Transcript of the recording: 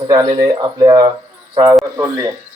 आलेले आपल्या शाळा तोडली.